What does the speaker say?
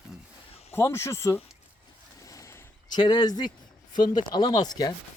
Komşusu çerezlik fındık alamazken.